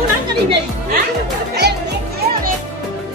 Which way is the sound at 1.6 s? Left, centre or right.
Right.